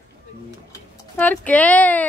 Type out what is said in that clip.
¿Por qué?